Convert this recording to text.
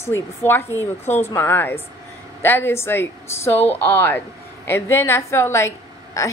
Sleep before I can even close my eyes. That is like so odd. And then I felt like I